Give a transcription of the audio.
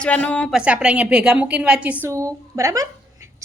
વાંચવાનો, પછી આપણે અહીંયા ભેગા મૂકીને વાંચીશું, બરાબર?